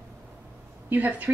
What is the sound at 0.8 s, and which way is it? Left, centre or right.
Speech, right.